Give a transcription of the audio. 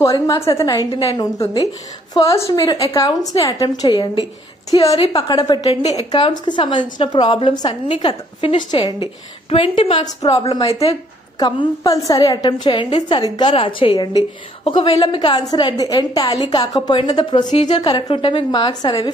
Scoring marks అయితే 99 ఉంటుంది. First మీరు అకౌంట్స్ని అటెంప్ట్ చేయండి, థియరీ పక్కన పెట్టండి, అకౌంట్స్కి సంబంధించిన ప్రాబ్లమ్స్ అన్ని ఫినిష్ చేయండి. 20 మార్క్స్ ప్రాబ్లం అయితే కంపల్సరీ అటెంప్ట్ చేయండి, సరిగ్గా చేయండి. ఒకవేళ మీకు answer at the end Tally కాకపోయినా the procedure correct ఉంటే మీకు మార్క్స్ అనేవి.